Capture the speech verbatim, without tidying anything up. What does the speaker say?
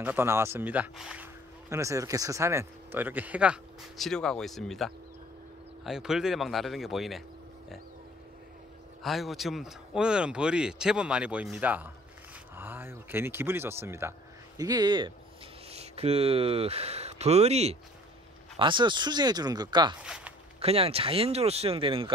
또 나왔습니다. 어느새 이렇게 서산엔 또 이렇게 해가 지려가고 있습니다. 아유, 벌들이 막 나르는 게 보이네. 예. 아이고, 지금 오늘은 벌이 제법 많이 보입니다. 아이고, 괜히 기분이 좋습니다. 이게 그 벌이 와서 수정해 주는 것과 그냥 자연적으로 수정되는 것과.